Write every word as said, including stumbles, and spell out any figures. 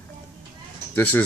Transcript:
This is.